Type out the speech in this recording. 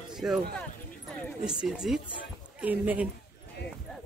So this is it. Amen.